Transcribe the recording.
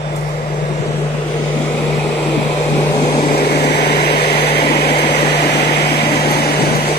(no speech)